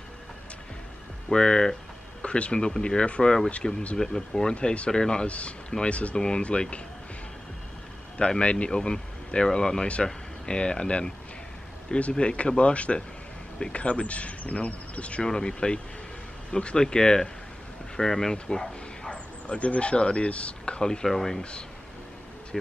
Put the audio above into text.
Were crisped up in the air fryer, which gives them a bit of a burnt taste, so they're not as nice as the ones like that I made in the oven. They were a lot nicer. And then there's a bit of kielbasa, a bit of cabbage, you know, just threw it on my plate. Looks like a fair amount, but I'll give a shot at these cauliflower wings. See.